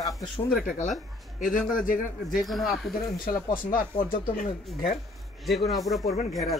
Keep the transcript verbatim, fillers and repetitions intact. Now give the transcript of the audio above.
আপনার সুন্দর একটা কালার। এই ধরনের কালার যে যে কোনো আপুদের ইনশাল্লাহ পছন্দ। আর পর্যাপ্ত ঘের, যে কোনো আপুরা পরবেন, ঘের।